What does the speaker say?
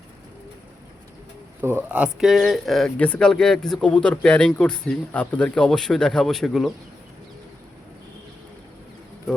তো আজকে গেছে কালকে কিছু কবুতর পেয়ারিং করছি, আপনাদেরকে অবশ্যই দেখাবো সেগুলো। তো।